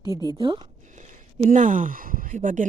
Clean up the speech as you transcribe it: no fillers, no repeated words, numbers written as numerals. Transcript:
ಇದ್ದಿದ್ದು. ಇನ್ನು ಇವಾಗೆಲ್ಲ.